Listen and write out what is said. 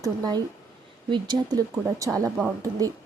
ఉన్నాయి. విద్యార్థులకు కూడా చాలా బాగుంటుంది.